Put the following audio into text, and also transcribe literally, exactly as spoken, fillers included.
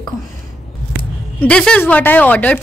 This is what I ordered.